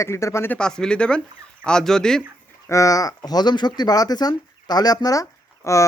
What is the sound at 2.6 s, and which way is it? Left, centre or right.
Speech, left.